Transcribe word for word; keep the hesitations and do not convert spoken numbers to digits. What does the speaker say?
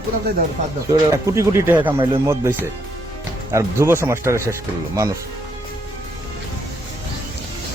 কোটি কোটি টাকা কামাইলো মদ বেচে, আর যুব সমাজটারে শেষ করলো মানুষ।